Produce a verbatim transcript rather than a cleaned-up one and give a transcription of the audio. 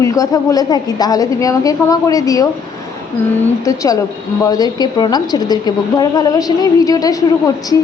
কথা বলে থাকি তাহলে তুমি আমাকে ক্ষমা করে দিও। তো চলো, বড়োদেরকে প্রণাম, ছোটোদেরকে বুক ভরা ভালোবাসা নিয়ে ভিডিওটা শুরু করছি।